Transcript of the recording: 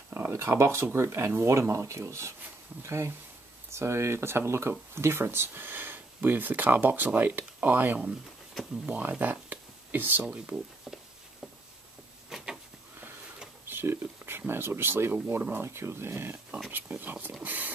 The carboxyl group and water molecules. Okay, so let's have a look at the difference with the carboxylate ion, why that is soluble. So, may as well just leave a water molecule there. I'll just move the whole thing.